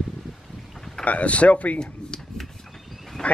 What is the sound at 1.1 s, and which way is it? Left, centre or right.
Speech, left.